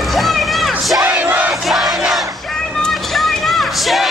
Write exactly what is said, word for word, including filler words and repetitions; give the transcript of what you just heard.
Shame on China! Shame on China!